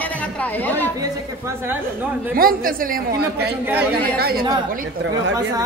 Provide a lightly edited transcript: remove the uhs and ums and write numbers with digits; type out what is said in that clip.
No, y fíjese que pasa algo. No, no. Móntese, le aquí no pasa en la calle, nada. Pero pasa.